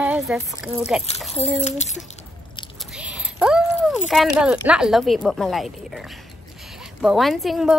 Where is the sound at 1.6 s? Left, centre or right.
Centre.